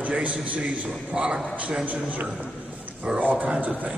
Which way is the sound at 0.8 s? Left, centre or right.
Centre.